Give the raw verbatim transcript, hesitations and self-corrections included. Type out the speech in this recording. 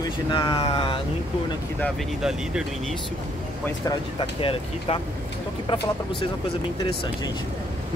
Hoje na, no entorno aqui da Avenida Líder, no início, com a estrada de Itaquera aqui, tá? Tô aqui pra falar pra vocês uma coisa bem interessante, gente.